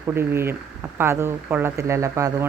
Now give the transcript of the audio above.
കൂടി വീഴും. അപ്പോൾ അത് കൊള്ളത്തില്ലല്ലോ. അപ്പോൾ അതുകൊണ്ട്.